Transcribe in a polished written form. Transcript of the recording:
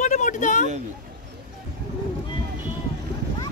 போட்டுதான்.